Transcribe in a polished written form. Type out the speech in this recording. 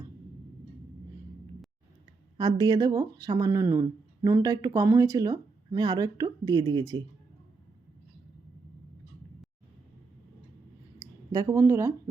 আর দিয়ে দেব সামান্য নুন। নুনটা একটু কম হয়েছিল, আমি আরও একটু দিয়ে দিয়েছি। দেখো বন্ধুরা,